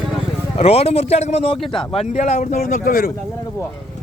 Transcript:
Road മുറിച്ചെടുക്കുമ്പോൾ നോക്കിട്ടാ വണ്ടികൾ അവിടുന്ന് ഇവിടുന്നൊക്കെ വരും. അങ്ങനെ പോവാ.